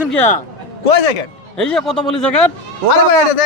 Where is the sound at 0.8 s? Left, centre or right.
Left.